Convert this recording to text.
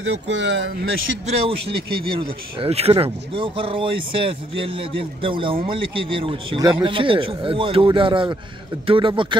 دوك ماشي الدراوش اللي كيديروا داكشي. شكون هما؟ دوك الرويسات ديال الدولة هما اللي كيديروا هادشي. لا ماشي الدولة، راه الدولة ما.